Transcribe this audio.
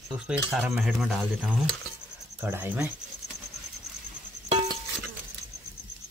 दोस्तों ये सारा महट में डाल देता हूँ कढ़ाई में।